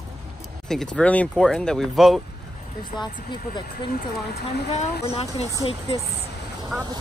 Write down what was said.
I think it's really important that we vote. There's lots of people that couldn't a long time ago. We're not going to take this opportunity.